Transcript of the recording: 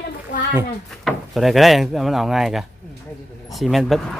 ນີ້ ຕົວໃດກໍໄດ້ ມັນເອົາງ່າຍກະ 4 ແມັດເບິດ.